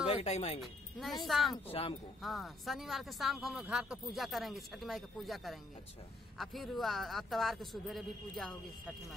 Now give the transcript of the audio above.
सुबह के टाइम आएंगे? नहीं, शाम को। शाम को। हाँ, शनिवार के शाम को हम लोग घाट का पूजा करेंगे, छठ माई की पूजा करेंगे। अच्छा। और फिर अतवार के सुबह भी पूजा होगी छठ माई।